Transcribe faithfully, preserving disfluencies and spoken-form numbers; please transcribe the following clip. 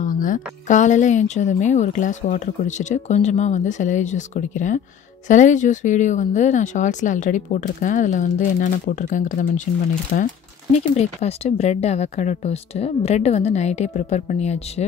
அவங்க காலையில் ஏஞ்சதுமே ஒரு கிளாஸ் வாட்டர் குடிச்சிட்டு கொஞ்சமாக வந்து செலரி ஜூஸ் குடிக்கிறேன். Celery juice video வந்து நான் ஷார்ட்ஸில் ஆல்ரெடி போட்டிருக்கேன். அதில் வந்து என்னென்ன போட்டிருக்கேங்கிறத மென்ஷன் பண்ணியிருப்பேன். இன்றைக்கி breakfast bread avocado toast. Bread வந்து நைட்டே ப்ரிப்பேர் பண்ணியாச்சு.